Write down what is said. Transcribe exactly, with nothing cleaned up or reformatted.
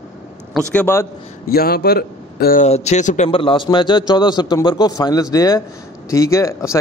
उसके बाद यहाँ पर छः सितंबर लास्ट मैच है, चौदह सितंबर को फाइनल्स डे है, ठीक है।